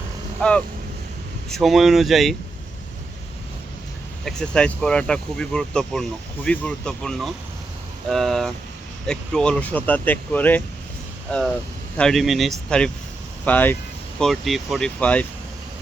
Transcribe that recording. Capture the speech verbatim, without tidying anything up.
সময় অনুযায়ী এক্সারসাইজ করাটা খুবই গুরুত্বপূর্ণ, খুবই গুরুত্বপূর্ণ। একটু অলসতা ত্যাগ করে thirty minutes, thirty five, forty, forty five.